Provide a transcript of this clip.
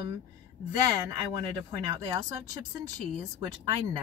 Then I wanted to point out they also have chips and cheese, which I never